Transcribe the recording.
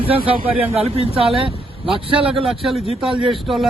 Pension సౌకర్యం కల్పించాలి. లక్షలకు లక్షలు జీతాలు చేసేటోళ్ళ.